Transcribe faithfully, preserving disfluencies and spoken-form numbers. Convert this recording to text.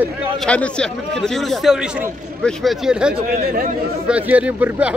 شحال السي أحمد كنتي؟ مليون ستة وعشرين. باش بعتيها لهادو؟ بعتيها لهم بالرباح.